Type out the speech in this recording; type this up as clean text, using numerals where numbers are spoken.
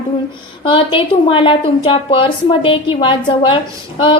ते तुम्हाला तुमच्या पर्समध्ये किंवा जवळ.